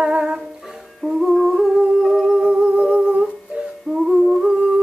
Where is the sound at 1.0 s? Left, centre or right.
Centre.